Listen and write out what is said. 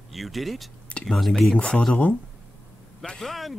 Die machen eine Gegenforderung.